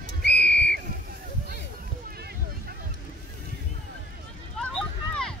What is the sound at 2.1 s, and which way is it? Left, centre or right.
Vehicle, right.